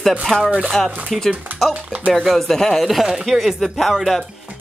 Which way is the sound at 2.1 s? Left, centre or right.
Centre.